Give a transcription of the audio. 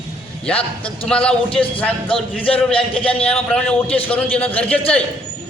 या तुम्हाला OTS reserve बँकेच्या नियमाप्रमाणे OTS करून देणं गरजेचं आहे.